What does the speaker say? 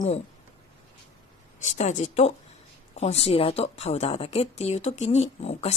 もう下地とコンシーラーとパウダーだけっていう時に、もうお菓子。